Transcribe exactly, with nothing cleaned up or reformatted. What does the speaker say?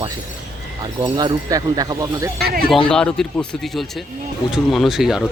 পাশে। আর গঙ্গার রূপটা এখন দেখাবো আপনাদের। গঙ্গা আরতির প্রস্তুতি চলছে, প্রচুর মানুষ এই আরতি।